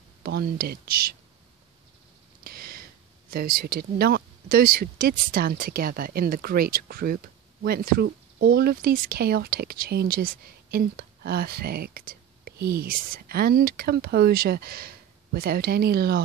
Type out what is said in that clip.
bondage. Those who did stand together in the great group went through all of these chaotic changes in perfect peace and composure without any loss.